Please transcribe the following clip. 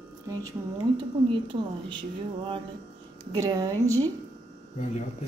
Gente, muito bonito o lanche, viu? Olha, grande. Valeu a pena.